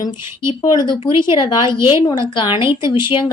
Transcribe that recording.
இப்பொழுது புரிகிறதா ஏன் உனக்கு அனைத்து விஷயங்கள்?